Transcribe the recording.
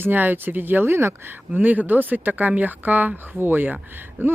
Відрізняються від ялинок, в них досить така м'яка хвоя. Ну,